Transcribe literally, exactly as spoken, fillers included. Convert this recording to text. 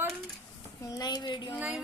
नई वीडियो। नई।